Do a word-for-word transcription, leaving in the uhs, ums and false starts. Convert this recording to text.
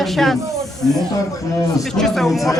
Сейчас Ну так, без чувства.